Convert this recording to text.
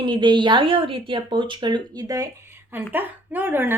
ಏನಿದೆ, ಯಾವ್ಯಾವ ರೀತಿಯ ಪೌಚ್ಗಳು ಇದೆ ಅಂತ ನೋಡೋಣ.